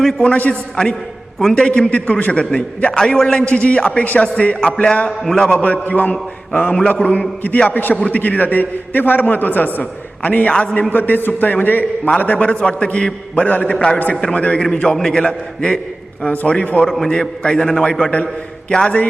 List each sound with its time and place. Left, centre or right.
0.2 s a man's voice: left
5.2 s a man's voice: centre
5.6 s a man's voice: left
10.5 s a man's voice: centre
10.8 s a man's voice: left
12.2 s a man's voice: left
13.7 s a man's voice: centre
14.3 s a man's voice: left
14.6 s a man's voice: centre
16.2 s a man's voice: left
16.8 s a man's voice: centre
17.1 s a man's voice: centre